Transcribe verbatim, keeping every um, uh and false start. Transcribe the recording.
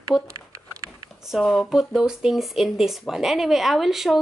Put so put those things in this one. Anyway, I will show.